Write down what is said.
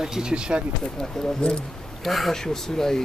Egy kicsit segítek neked azért. Kedves jó szüleim!